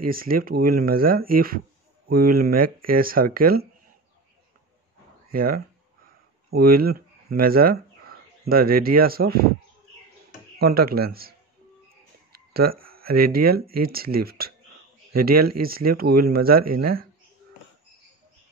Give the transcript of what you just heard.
Each lift we will measure. If we will make a circle here, we will measure the radius of contact lens. The radial each lift we will measure in a.